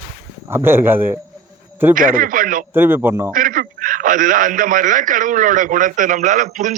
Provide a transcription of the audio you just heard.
அப்படியே இருக்காது, திருப்பி திருப்பி பண்ணும். திருப்பி பண்ணும். திருப்பி. அதுதான் அந்த மாதிரிதான் கடவுளோட குணத்தை நம்மளால புரிஞ்சு.